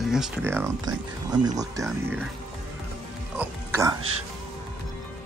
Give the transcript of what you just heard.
Yesterday, I don't think. Let me look down here. Oh, gosh.